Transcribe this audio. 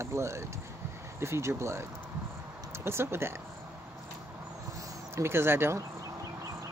Blood to feed your blood. What's up with that? And because I don't,